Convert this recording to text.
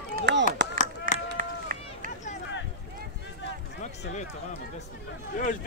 Bravo. Znak se leta vamo, desno. Još.